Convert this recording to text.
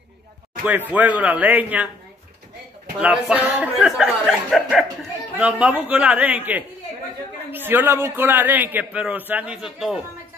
Fue fuego, la leña. La ese hombre hizo la arenque. Nomás buscó la arenque. Si yo la busco la arenque, pero Sandy hizo todo.